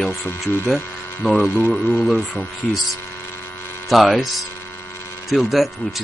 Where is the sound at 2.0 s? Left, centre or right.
Centre.